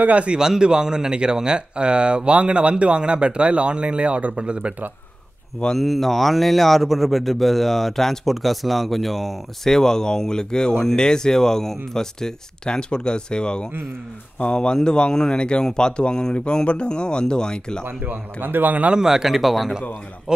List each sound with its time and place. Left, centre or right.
0.0 s a man's voice: right
0.4 s a man's voice: centre
5.8 s speech: centre
9.8 s speech: centre
18.0 s a man's voice: right
18.9 s a man's voice: centre